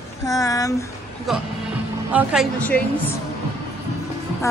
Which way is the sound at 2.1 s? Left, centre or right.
Centre.